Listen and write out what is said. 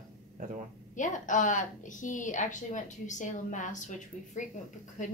Another one. Yeah, he actually went to Salem, Mass, which we frequent but could